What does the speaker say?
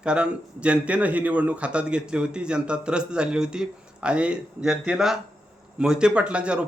कारण जनतेनं ही निवडणूक हातात घेतली होती, जनता त्रस्त झाली होती आणि जनतेला मोहिते पाटलांच्या.